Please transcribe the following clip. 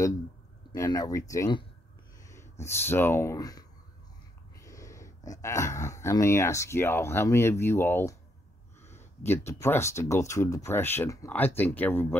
And everything. So, let me ask y'all, how many of you all get depressed and go through depression? I think everybody.